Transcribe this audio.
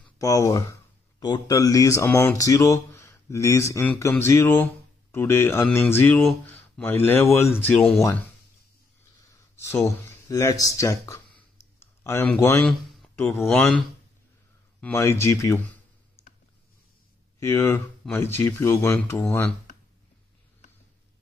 Power, total lease amount 0, lease income 0, today earning 0, my level 01. So let's check. I am going to run my GPU. Here my GPU going to run.